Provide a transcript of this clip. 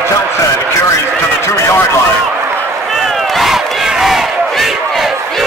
Johnson carries to the 2-yard line.